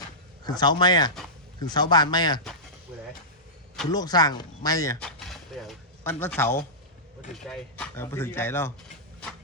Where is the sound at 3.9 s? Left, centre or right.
Centre.